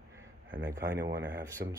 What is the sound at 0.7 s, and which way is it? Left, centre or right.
Speech, centre.